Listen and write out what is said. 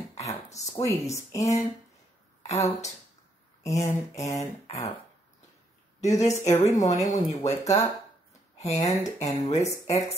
Out. Squeeze in, out, in and out. Do this every morning when you wake up. Hand and wrist exercise.